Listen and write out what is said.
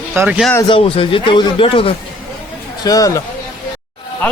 તારે ક્યાં જવું છે? જીતે સુધી બેઠો તો ચાલો.